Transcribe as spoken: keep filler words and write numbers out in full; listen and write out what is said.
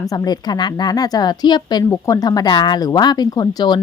สำเร็จขนาดนั้นอาจจะเทียบเป็นบุคคลธรรมดาหรือว่าเป็นคนจน